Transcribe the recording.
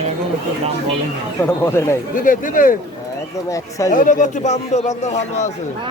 দাম বলে নাই। দিবে দিবে। একদম এক সাইজ। বান্ধ বান্ধ ভালো আছে।